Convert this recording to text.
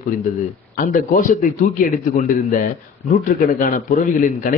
புரிந்தது. அந்த கோஷத்தை தூக்கி அடித்துக் கொண்டிருந்த நூற்றுக்கணக்கான புரவிகளின் கணை.